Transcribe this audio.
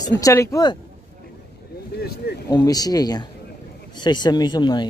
Nechalik bu? 15lik. 15lik ekan. 80 ming so'mdan ekan.